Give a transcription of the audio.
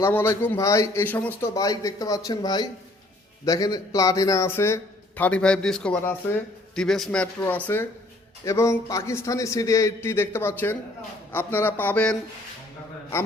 আসসালামু আলাইকুম ভাই, এই সমস্ত বাইক দেখতে পাচ্ছেন ভাই, দেখেন প্লাটিনা আছে, 35 ডিসকভার আছে, টিভিএস মেট্রো আছে এবং পাকিস্তানি CD 80 দেখতে পাচ্ছেন। আপনারা পাবেন।